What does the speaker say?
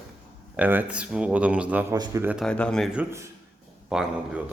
Evet, bu odamızda hoş bir detay daha mevcut. Banyolu bir oda.